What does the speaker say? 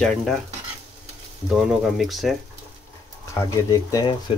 अंडा दोनों का मिक्स है, खा के देखते हैं फिर।